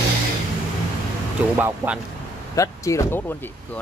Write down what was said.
Chủ bảo quản rất chi là tốt luôn chị. Cửa.